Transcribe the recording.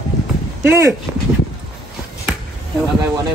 Ti. Wala.